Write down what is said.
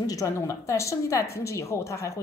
止转动的。但升气带停止以后，它还会。